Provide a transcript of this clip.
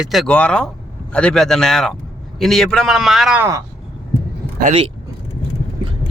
చేస్తే ఘోరం, అది పెద్ద నేరం. ఇన్ని చెప్పినా మనం మారం. అది.